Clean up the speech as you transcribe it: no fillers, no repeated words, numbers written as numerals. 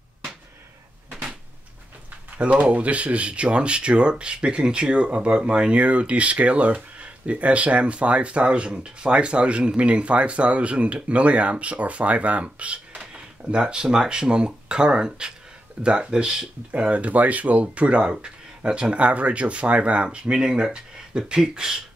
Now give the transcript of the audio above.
Hello, this is John Stewart speaking to you about my new descaler, the SM5000. 5000 meaning 5000 milliamps or 5 amps. And that's the maximum current that this device will put out. That's an average of 5 amps, meaning that the peaks